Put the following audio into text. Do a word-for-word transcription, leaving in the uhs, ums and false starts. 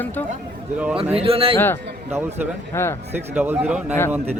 তো। Zero one nine হ্যাঁ। Double seven হ্যাঁ। Six double zero nine one three.